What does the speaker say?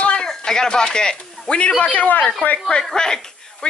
I got a bucket. We need a bucket of water. Quick, quick, quick. We